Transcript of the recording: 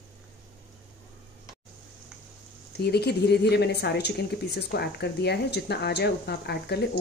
तो ये देखिए धीरे धीरे मैंने सारे चिकन के पीसेस को ऐड कर दिया है। जितना आ जाए उतना आप ऐड कर ले।